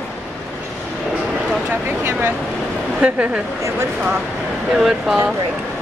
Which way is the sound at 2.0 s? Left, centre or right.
Right.